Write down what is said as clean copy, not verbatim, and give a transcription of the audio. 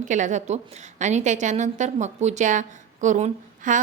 केला जातो आणि त्याच्यानंतर मग पूजा करून हा.